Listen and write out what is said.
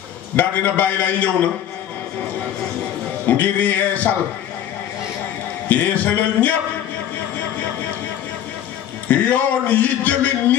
Daal dina bàyyi lay ñëw na ngir yeesalal ñépp yoon yi jëme.